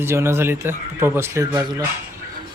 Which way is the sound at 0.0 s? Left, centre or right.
Centre.